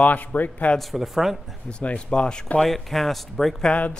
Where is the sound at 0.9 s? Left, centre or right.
Centre.